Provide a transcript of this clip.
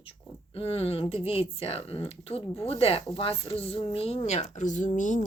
Дивіться, тут буде у вас розуміння.